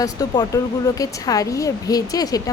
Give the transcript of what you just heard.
তো পটলগুলোকে ছাড়িয়ে ভেজে সেটা।